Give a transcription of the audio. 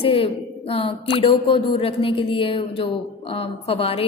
से कीड़ों को दूर रखने के लिए जो फवारे।